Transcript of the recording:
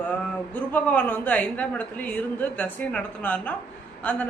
குரு பகவான் வந்து 5ஆம் இடத்துல இருந்து தசையை நடத்தினார்னா அந்த